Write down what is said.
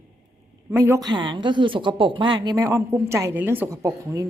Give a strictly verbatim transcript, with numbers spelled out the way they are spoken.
ไม่ยกหางก็คือสกปรกมากนี่แม่อ้อมกลุ้มใจในเรื่องสกปรกของนิน